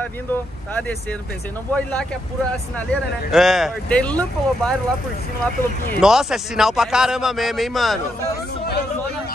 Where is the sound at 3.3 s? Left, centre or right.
Centre.